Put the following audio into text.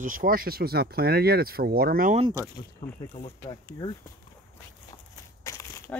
There's a squash. This one's not planted yet. It's for watermelon, but let's come take a look back here.